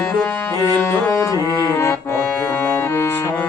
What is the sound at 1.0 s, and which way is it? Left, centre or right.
Music, left.